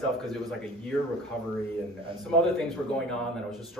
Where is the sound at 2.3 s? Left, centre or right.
Centre.